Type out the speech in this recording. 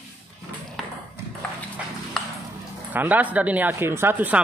Kandas dari Nik Hakim 1 sama.